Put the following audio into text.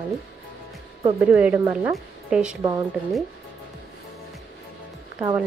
కొబ్బరి వేయడం వల్ల టేస్ట్ బాగుంటుంది. కావాలంటే.